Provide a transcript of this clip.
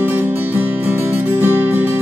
(no speech)